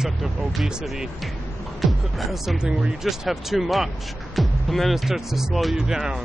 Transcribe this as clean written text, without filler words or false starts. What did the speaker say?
Of obesity, something where you just have too much, and then it starts to slow you down.